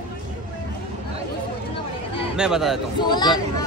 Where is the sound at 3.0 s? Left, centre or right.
Centre.